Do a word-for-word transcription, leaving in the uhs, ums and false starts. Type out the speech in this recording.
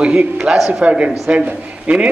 He classified and said, in